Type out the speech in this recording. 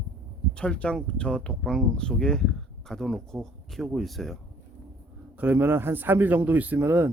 철장 저 독방 속에 가둬놓고 키우고 있어요. 그러면은 한 3일 정도 있으면은.